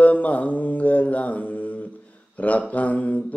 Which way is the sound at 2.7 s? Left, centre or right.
Left.